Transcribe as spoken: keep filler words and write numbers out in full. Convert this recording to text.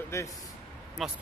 This must